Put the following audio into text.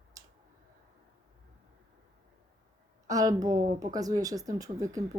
Albo pokazujesz, że jestem człowiekiem.